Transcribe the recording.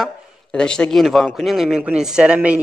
D annect-agi i nebɣa nekkni, imi nekkni nessaram ayen.